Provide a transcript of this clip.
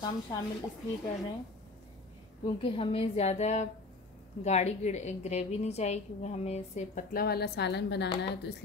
कम शामिल इसलिए कर रहे हैं क्योंकि हमें ज़्यादा गाढ़ी ग्रेवी नहीं चाहिए, क्योंकि हमें इसे पतला वाला सालन बनाना है, तो इसलिए।